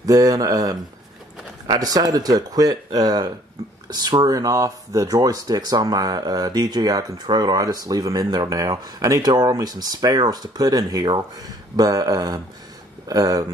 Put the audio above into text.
Then I decided to quit screwing off the joysticks on my DJI controller. I just leave them in there now. I need to order me some spares to put in here, but